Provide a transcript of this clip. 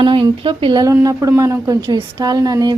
మనం ఇంట్లో పిల్లలు ఉన్నప్పుడు మనం కొంచెం ఇష్టాలను అనేవి.